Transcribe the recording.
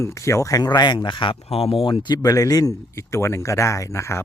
เขียวแข็งแรงนะครับฮอร์โมนจิบเบอเรลลินอีกตัวหนึ่งก็ได้นะครับ